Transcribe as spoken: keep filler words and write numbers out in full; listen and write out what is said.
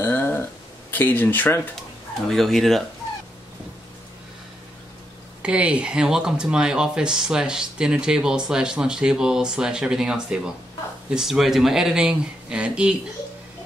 Uh, Cajun shrimp, and we go heat it up. Okay, and welcome to my office slash dinner table slash lunch table slash everything else table. This is where I do my editing and eat.